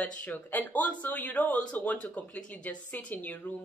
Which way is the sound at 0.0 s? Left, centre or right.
Left.